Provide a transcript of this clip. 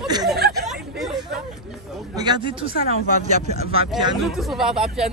Regardez tout ça là, on va via Vapiano. Nous tous, on va à Vapiano.